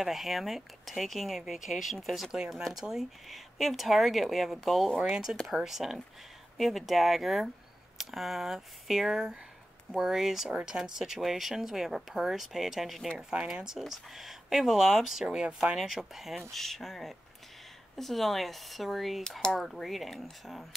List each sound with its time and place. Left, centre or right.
0.0 s speech: centre
5.0 s speech: centre
13.3 s speech: centre
15.2 s speech: centre
15.8 s speech: centre
16.4 s speech: centre